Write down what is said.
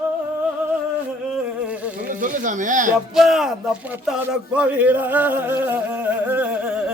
சொல்லு சொல்லு சாமி. எப்ப அந்த பத்தாத கோவில.